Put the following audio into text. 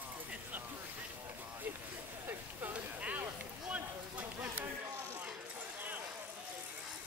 Like phone.